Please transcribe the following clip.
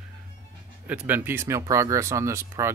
It's been piecemeal progress on this project.